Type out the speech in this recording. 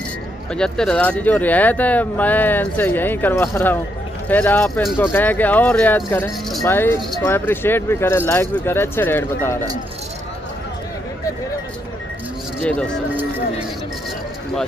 75,000 की जो रियायत है, मैं इनसे यही करवा रहा हूँ। फिर आप इनको कहें कि और रियायत करें। भाई को अप्रिशिएट भी करें, लाइक भी करें, अच्छे रेट बता रहा है जी दोस्तों।